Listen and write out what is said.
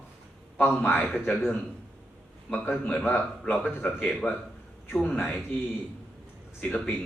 เป้าหมายก็จะเรื่อง มันก็เหมือนว่าเราก็จะสังเกตว่าช่วงไหนที่ ศิลปิน